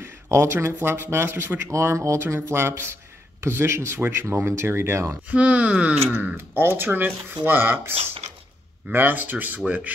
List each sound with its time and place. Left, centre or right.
0.0 s a sound: right
0.7 s speech: right
5.3 s speech: centre
6.3 s speech: right
8.9 s speech: right